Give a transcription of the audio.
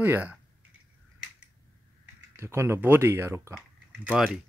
や。じゃ、今度ボディやろうか。Body。